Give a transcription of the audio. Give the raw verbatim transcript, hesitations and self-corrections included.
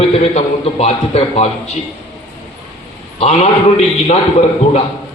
తమ వంతు బాధ్యతగా భావించి ఆనాటి నుండి ఈనాటి వరకు కూడా.